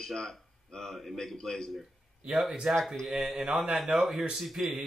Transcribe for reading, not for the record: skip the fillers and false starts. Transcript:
Shot and making plays in there. Yep, exactly. And on that note, here's CP.